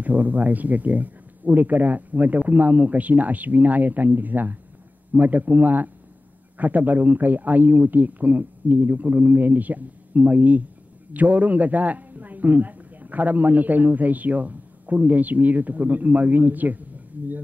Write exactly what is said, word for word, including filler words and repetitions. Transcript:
通る場合しがて、俺からまた熊もかしなあしびなやたんでさ、また熊、かたばるんかいあいうてこのにいるこのめにしまい、ちょうるんがさ、うん、からんまのたいのさいしよ、訓練しみるとこのまウィンチ。